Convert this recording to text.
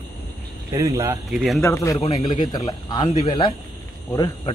தெரியுதுங்களா? இது எந்த இடத்துல இருக்கும்னு எங்களுக்கே தெரில. ஆந்தி வேலை ஒரு.